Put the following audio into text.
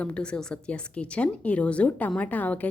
Welcome to Sivasatya's kitchen. ఈరోజు టమాటా ఆవకాయ.